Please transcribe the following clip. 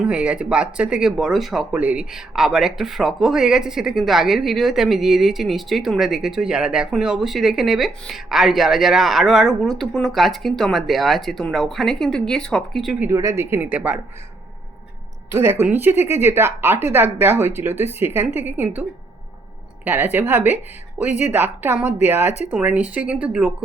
হয়ে গেছে, বাচ্চা থেকে বড় সকলেরই। আবার একটা ফ্রকও হয়ে গেছে, সেটা কিন্তু আগের ভিডিওতে আমি দিয়ে দিয়েছি, নিশ্চয়ই তোমরা দেখেছো। যারা দেখোনি অবশ্যই দেখে নেবে। আর যারা যারা আরও আরও গুরুত্বপূর্ণ কাজ কিন্তু আমার দেওয়া আছে, তোমরা ওখানে কিন্তু গিয়ে সব কিছু ভিডিওটা দেখে নিতে পারো। তো দেখো নিচে থেকে যেটা আটে দাগ দেওয়া হয়েছিল, তো সেখান থেকে কিন্তু ক্যারাচেভাবে ওই যে দাগটা আমার দেওয়া আছে, তোমরা নিশ্চয়ই কিন্তু লক্ষ্য।